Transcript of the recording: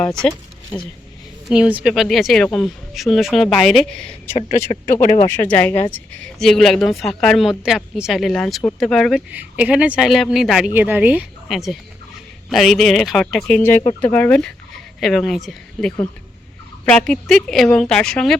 আছে, news paper দিয়ে আছে, এরকম সুন্দর সুন্দর বাইরে ছোট্ট ছোট্ট করে বসার জায়গা আছে, যেগুলো একদম ফাঁকার মধ্যে আপনি চাইলে লাঞ্চ করতে পারবেন। এখানে চাইলে আপনি দাঁড়িয়ে দাঁড়িয়ে, এই যে দাঁড়িয়ে দাঁড়িয়ে খাবারটাকে এনজয় করতে পারবেন। এবং এই যে দেখুন প্রাকৃতিক এবং তার সঙ্গে।